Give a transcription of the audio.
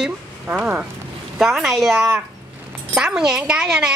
Đó. Còn cái này là 80.000 cái nha anh em.